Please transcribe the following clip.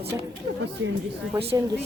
По 70. По 70.